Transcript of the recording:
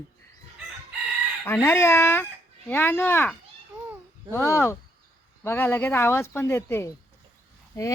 अनार्या या ना. हो बघा, लगेच आवाज पण देते.